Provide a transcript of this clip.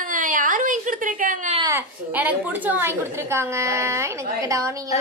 யார் வாங்கி கொடுத்துருக்காங்க? எனக்கு பிடிச்சவங்க வாங்கி கொடுத்துருக்காங்க. எனக்கு டார்லிங்.